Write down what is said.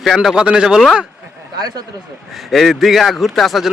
প্যান্টটা কত নিয়েছে বললো? 1750। এই দীঘা ঘুরতে আসার জন্য।